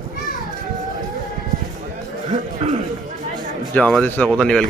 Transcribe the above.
जामा से सौदा निकल।